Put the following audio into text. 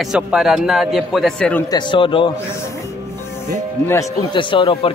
Eso para nadie puede ser un tesoro. No es un tesoro porque